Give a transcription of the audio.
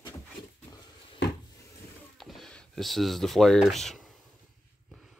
This is the flares.